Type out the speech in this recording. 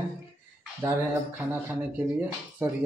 जा रहे हैं अब खाना खाने के लिए, सॉरी।